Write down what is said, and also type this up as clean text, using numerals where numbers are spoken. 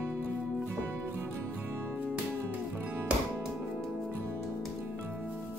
(no speech)